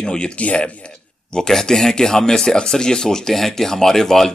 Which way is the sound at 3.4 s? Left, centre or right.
Centre.